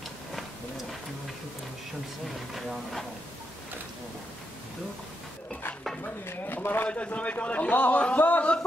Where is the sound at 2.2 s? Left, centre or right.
Centre.